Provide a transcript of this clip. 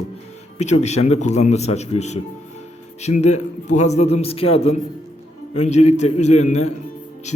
Birçok işlemde kullanılır saç büyüsü. Şimdi bu hazırladığımız kağıdın öncelikle üzerine